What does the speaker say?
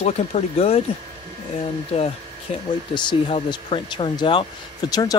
Looking pretty good, and can't wait to see how this print turns out. If it turns out